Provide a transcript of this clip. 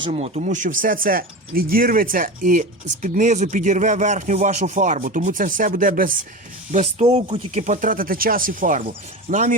Тому що все це відірветься і з-під низу підірве верхню вашу фарбу. Тому це все буде без толку, тільки потратити час і фарбу. Нам